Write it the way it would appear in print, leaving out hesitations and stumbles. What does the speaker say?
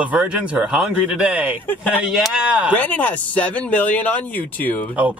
Virgins who are hungry today. Yeah. Brandon has 7 million on YouTube. Oh,